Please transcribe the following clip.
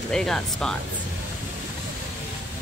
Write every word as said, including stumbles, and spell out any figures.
They got spots.